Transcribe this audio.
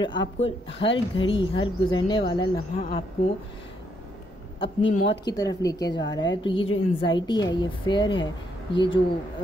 आपको हर घड़ी, हर गुजरने वाला लम्हा आपको अपनी मौत की तरफ लेके जा रहा है। तो ये जो एंजाइटी है, ये फेयर है, ये जो